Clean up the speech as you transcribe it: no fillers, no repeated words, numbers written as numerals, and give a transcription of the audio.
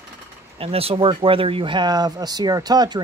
And this will work whether you have a CR Touch or